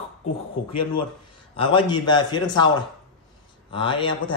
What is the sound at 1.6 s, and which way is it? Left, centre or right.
Speech, centre.